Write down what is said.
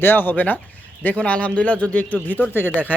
দেওয়া হবে না। দেখুন আলহামদুলিল্লাহ, যদি একটু ভিতর থেকে দেখাই।